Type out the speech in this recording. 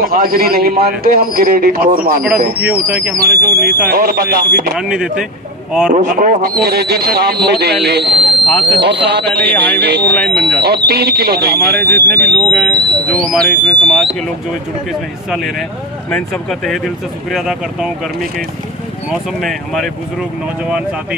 हाजिरी नहीं मानते, हम क्रेडिट खोर मानते हैं। बड़ा दुख ये होता है कि हमारे जो नेता है और कभी ध्यान नहीं देते और उसको हम क्रेडिट शाम में देंगे। आज से 10 साल पहले ये हाईवे 4 लाइन बन जाता और 3 किलो देंगे। हमारे जितने भी लोग हैं, जो हमारे इसमें समाज के लोग जो जुड़ के इसमें हिस्सा ले रहे हैं, मैं इन सब का तहे दिल से शुक्रिया अदा करता हूँ। गर्मी के इस मौसम में हमारे बुजुर्ग, नौजवान साथी।